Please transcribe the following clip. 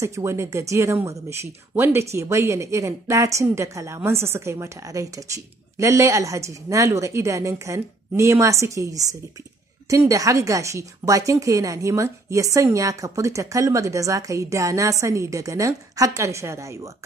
Saki wani gajeren murmushi wanda ke bayyana irin ɗacin da kalamansa suka yi mata a rai, ta ce, "Lallai Alhaji, na lura idanunka nema suke yi su rufe. Tunda har gashi bakinka yana neman ya sanya ka furta kalmar da za ka yi da na sani daga nan har ƙarshen rayuwarka."